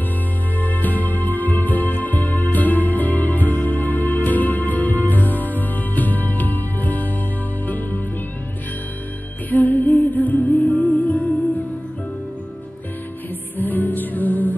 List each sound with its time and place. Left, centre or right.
0.6 s music: left
9.5 s music: left
13.6 s music: left